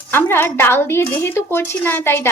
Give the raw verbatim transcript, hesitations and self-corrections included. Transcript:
আমরা ডাল দিয়ে যেহেতু করছি না, তাই।